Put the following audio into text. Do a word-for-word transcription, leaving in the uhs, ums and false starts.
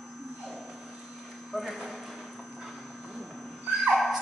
Come here.